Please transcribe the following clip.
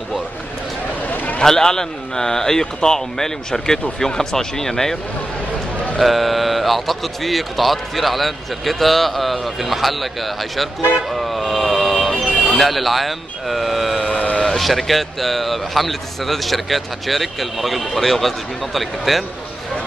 مبارك. هل أعلن أي قطاع عمالي مشاركته في يوم 25 يناير؟ أعتقد في قطاعات كتير أعلنت مشاركتها، في المحلة هيشاركوا، النقل العام، الشركات، حمله استرداد الشركات هتشارك، المراجل البخاريه وغزل شبين طنطا للكتان.